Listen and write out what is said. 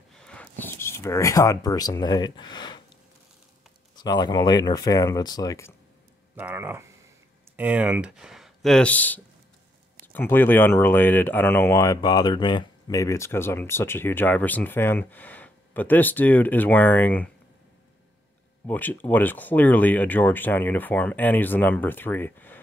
It's just a very odd person to hate. It's not like I'm a Laettner fan, but it's like, I don't know. And this, completely unrelated. I don't know why it bothered me. Maybe it's because I'm such a huge Iverson fan. But this dude is wearing what is clearly a Georgetown uniform, and he's the number 3.